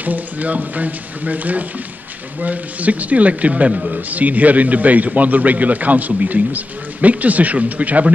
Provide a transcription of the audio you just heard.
Report to the underbench committees. 60 elected members, seen here in debate at one of the regular council meetings, make decisions which have an